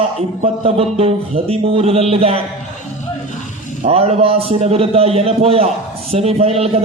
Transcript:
21-13ರಲ್ಲಿದೆ. ಆಳ್ವಾಸಿನ ವಿರುದ್ಧ ಯೆನೆಪೋಯ ಸೆಮಿಫೈನಲ್.